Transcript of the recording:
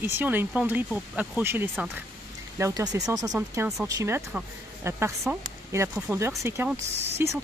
Ici, on a une penderie pour accrocher les cintres. La hauteur, c'est 175 cm par 100 et la profondeur, c'est 46 cm.